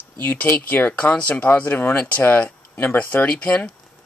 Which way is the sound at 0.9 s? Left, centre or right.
Left.